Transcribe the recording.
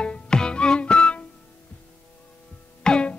(no speech)